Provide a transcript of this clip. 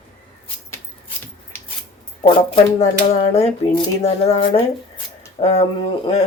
കുടപ്പൻ നല്ലതാണ്, പിണ്ടി നല്ലതാണ്.